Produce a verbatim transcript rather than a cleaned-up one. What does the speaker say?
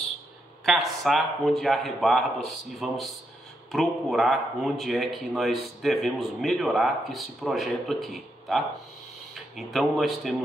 Caçar onde há rebarbas e vamos procurar onde é que nós devemos melhorar esse projeto aqui, tá? Então nós temos